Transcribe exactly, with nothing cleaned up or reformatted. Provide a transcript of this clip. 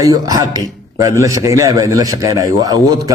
Xaqi baa idinla shaqeyn, Ilaah baa idinla shaqeynaya, waa awood.